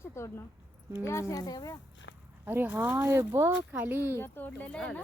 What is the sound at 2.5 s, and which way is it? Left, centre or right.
Speech, right.